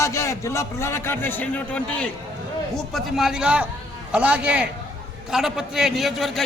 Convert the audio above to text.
అలాగే జిల్లా ప్రధాన కార్యదర్శి అయినటువంటి భూపతి మాదిగ, అలాగే తాడపత్రి నియోజకవర్గ.